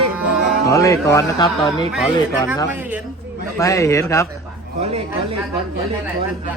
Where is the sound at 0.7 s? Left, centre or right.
Centre.